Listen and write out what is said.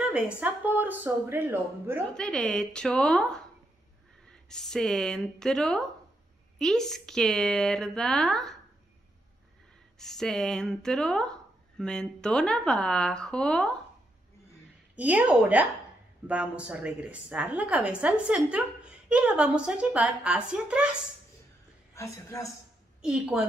Cabeza por sobre el hombro derecho, centro, izquierda, centro, mentón abajo. Y ahora vamos a regresar la cabeza al centro y la vamos a llevar hacia atrás. Hacia atrás. Y cuando